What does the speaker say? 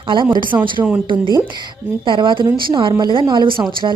అలా మొదటి సంవత్సరం ఉంటుంది. తర్వాత నుంచి నార్మల్గా 4 సంవత్సరాలు.